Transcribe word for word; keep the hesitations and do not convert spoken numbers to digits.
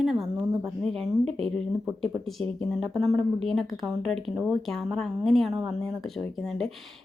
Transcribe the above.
വന്നു എന്ന് പറഞ്ഞ് രണ്ട് പേരും ഇരുന്ന് പൊട്ടി പൊട്ടി ചിരിക്കുന്നുണ്ട്. അപ്പോൾ നമ്മുടെ മുടിയനൊക്കെ കൗണ്ടർ അടിക്കുന്നുണ്ട്, ഓ ക്യാമറ അങ്ങനെയാണോ വന്നതെന്നൊക്കെ ചോദിക്കുന്നുണ്ട്.